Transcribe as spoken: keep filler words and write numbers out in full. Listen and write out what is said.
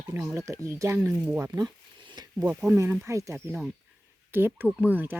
พี่น้องแล้วก็อีกอย่างหนึ่งบวบเนาะ บวบของแม่ลำไผ่จ้ะพี่น้อง เก็บทุกมือจ้ะ